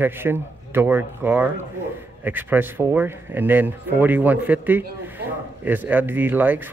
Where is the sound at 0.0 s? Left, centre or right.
Centre.